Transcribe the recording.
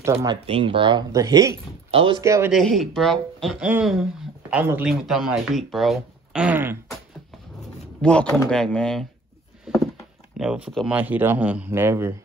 Without my thing, bro. The heat. I was scared with the heat, bro. I almost leave without my heat, bro. Welcome back, man. Never forget my heat at home. Never.